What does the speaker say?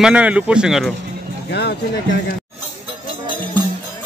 ମାନେ ଲୁପୁର ସିଂହର। ଗାଁ ଅଛି ନା ଗାଁ?